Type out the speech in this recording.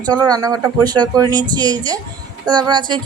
চলো রান্নাঘরটা পরিষ্কার করে নিচ্ছি এই যে। তো তারপর আজকে।